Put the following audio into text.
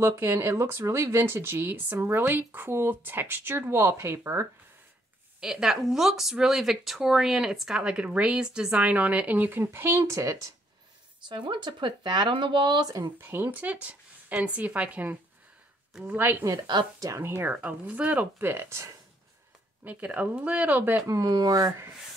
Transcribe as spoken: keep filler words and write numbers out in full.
Looking, it looks really vintagey, some really cool textured wallpaper. It, that looks really Victorian. It's got like a raised design on it, and you can paint it. So I want to put that on the walls and paint it and see if I can lighten it up down here a little bit. Make it a little bit more.